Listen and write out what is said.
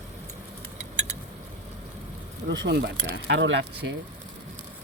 রসুন বাটা আরও লাগছে।